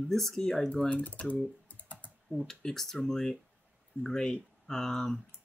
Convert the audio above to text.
This key I'm going to put extremely gray.